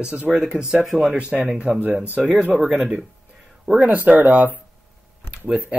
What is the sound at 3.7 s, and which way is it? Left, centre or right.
Speech, right.